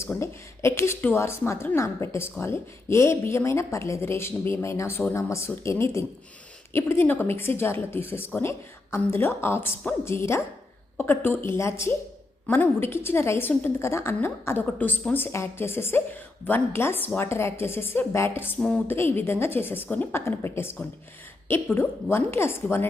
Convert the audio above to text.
చేసుకోండి. At least 2 hours మాత్రం నానబెట్టేసుకోవాలి. ఏ బియ్యమైనా పర్లేదు, రేషన్ బియ్యమైనా, సోనా మసూరి, ఎనీథింగ్. ఇప్పుడు దీన్ని ఒక మిక్సీ జార్లో తీసేసుకొని అందులో హాఫ్ స్పూన్ జీరా, ఒక 2 ఇలాచి, మనం ఉడికించిన రైస్ ఉంటుంది కదా అన్నం, అదొక 2 స్పూన్స్ యాడ్ చేసేసి 1 glass water add చేసేసి బ్యాటర్ స్మూత్గా ఈ విధంగా చేసేసుకొని పక్కన పెట్టేసుకోండి. ఇప్పుడు 1 గ్లాస్కి 1.